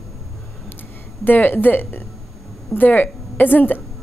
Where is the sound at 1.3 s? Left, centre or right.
Left.